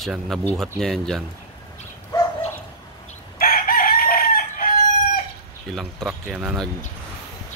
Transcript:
Yan, nabuhat niya yan dyan. Ilang truck yan na nag.